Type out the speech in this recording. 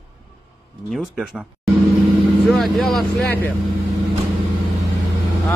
Неуспешно. Все, дело в шляпе.